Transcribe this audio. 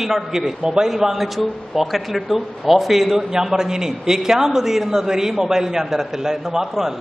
Not give it. Mobile വാങ്ങിച്ചു, പോക്കറ്റിലിട്ടു, of ചെയ്തു. ഞാൻ പറഞ്ഞു, ഇനി ഈ ക്യാമ്പ് തീരുന്നത് വരെ ഈ മൊബൈൽ ഞാൻ തരത്തില്ല എന്ന് മാത്രമല്ല.